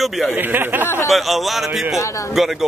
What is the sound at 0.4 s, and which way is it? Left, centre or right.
Speech, right.